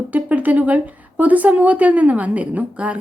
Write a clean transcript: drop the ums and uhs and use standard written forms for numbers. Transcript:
കുറ്റപ്പെടുത്തലുകൾ പൊതുസമൂഹത്തിൽ നിന്ന് വന്നിരുന്നു.